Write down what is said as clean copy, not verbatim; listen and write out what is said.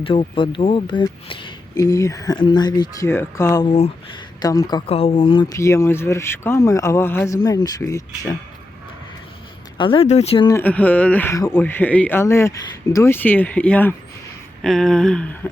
До вподоби. І навіть каву, там какао ми п'ємо з вершками, а вага зменшується. Але досі я.